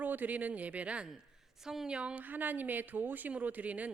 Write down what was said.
드리는 예배란 성령 하나님의 도우심으로 드리는.